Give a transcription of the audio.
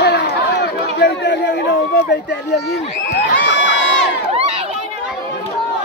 Bei te liang in, bei te liang in.